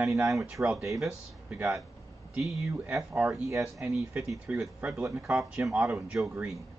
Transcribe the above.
99 with Terrell Davis. We got Dufresne 53 with Fred Biletnikoff, Jim Otto, and Joe Greene.